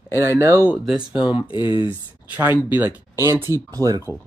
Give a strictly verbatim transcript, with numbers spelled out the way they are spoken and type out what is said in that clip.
And I know this film is trying to be like anti-political.